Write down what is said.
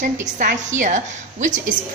Design here, which is